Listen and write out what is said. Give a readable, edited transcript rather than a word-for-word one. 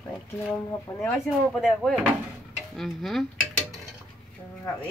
Aquí lo vamos a poner. Hoy sí vamos a poner a huevo. Vamos a ver.